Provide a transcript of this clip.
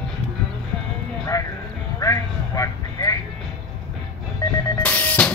Riders ready, watch the gate.